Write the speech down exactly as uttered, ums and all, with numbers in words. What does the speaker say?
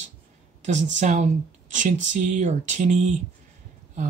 Doesn't sound chintzy or tinny. Uh,